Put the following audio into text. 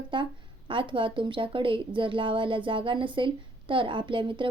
अथवा तुमच्याकडे जर लावायला जागा नसेल तर आपल्या मित्र.